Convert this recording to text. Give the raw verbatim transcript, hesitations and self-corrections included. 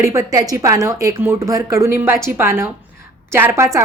कढीपत्त्याची पानं, एक मूठभर कडुनिंबाची पानं, चार पाच.